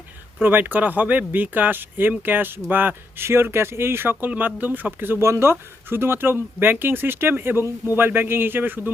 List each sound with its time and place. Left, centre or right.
0.4 s speech: right